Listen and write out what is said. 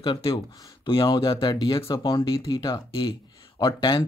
करते हो तो यहाँ हो जाता है dx upon d theta a, और tan।